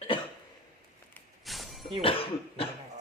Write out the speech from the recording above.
หิ้ว